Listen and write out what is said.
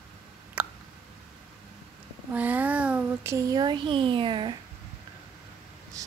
Wow, look at your hair.